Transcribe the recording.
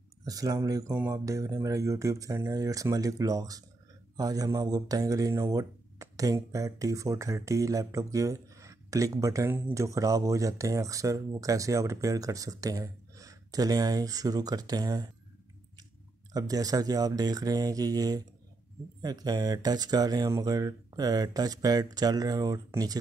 अस्सलाम वालेकुम, आप देख रहे हैं मेरा YouTube channel it's Malik vlogs. आज हम आपको बताएंगे Lenovo ThinkPad T430 laptop के क्लिक बटन जो ख़राब हो जाते हैं अक्सर, वो कैसे आप रिपेयर कर सकते हैं। चलें आए शुरू करते हैं। अब जैसा कि आप देख रहे हैं कि ये टच कर रहे हैं मगर टच पैड चल रहा है और नीचे।